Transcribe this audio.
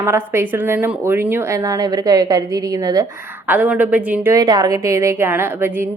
സ്പേസിൽ നിന്നും ഒഴിഞ്ഞു എന്നാണ് ഇവർ കരുതിയിരിക്കുന്നത്. അതുകൊണ്ട് ഇപ്പോൾ ജിന്റോയെ ടാർഗറ്റ് ചെയ്തേക്കാണ്. ഇപ്പോൾ.